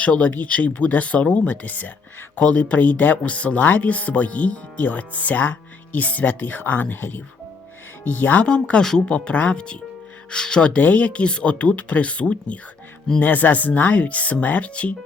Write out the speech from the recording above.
Чоловічий буде соромитися, коли прийде у славі своїй і Отця, і святих ангелів. Я вам кажу по правді, що деякі з отут присутніх не зазнають смерті,